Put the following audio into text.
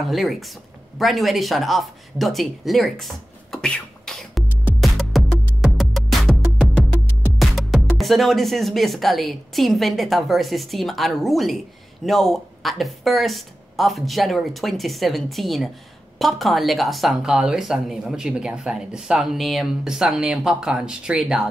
Lyrics. Brand new edition of Dutty Lyrics. So now this is basically Team Vendetta versus Team Unruly. Now, at the 1st of January 2017, Popcaan let out a song called, what's the song name? I'm not sure if I can find it. The song name Popcaan Stray Dog.